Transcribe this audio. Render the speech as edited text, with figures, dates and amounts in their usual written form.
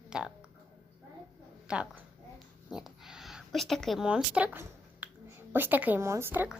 Так. Так. Нет. Ось такий монстрик. Ось такий монстрик.